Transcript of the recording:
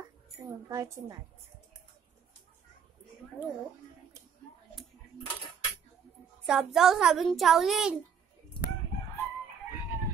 Cashew nuts. Sarap daw, sabi ni Chaolin.